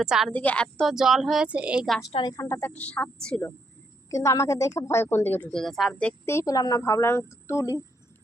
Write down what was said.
চারদিকে এত জল হয়েছে, এই গাছটার এখানটাতে একটা সাপ ছিল, কিন্তু আমাকে দেখে ভয়ে কোন দিকে ঢুকে গেছে, আর দেখতেই পেলাম না। ভাবলাম তুলি।